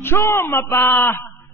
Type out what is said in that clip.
ချွန်းမပါ။